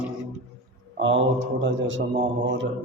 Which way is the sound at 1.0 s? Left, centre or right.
Right.